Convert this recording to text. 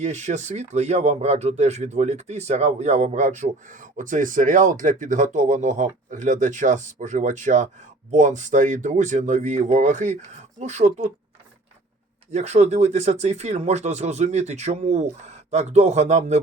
Є ще світло, я вам раджу теж відволіктися. Я вам раджу оцей серіал для підготованого глядача, споживача "Бонд. Старі друзі, нові вороги". Ну що тут, якщо дивитися цей фільм, можна зрозуміти, чому так довго нам не